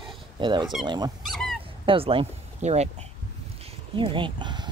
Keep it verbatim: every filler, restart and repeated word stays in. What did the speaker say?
Yeah, that was a lame one. That was lame. You're right. You're right.